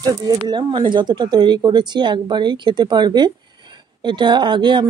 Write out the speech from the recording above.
দিয়ে দিলাম, মানে যতটা তৈরি করেছি একবারেই খেতে পারবে। এটা আগে আমি।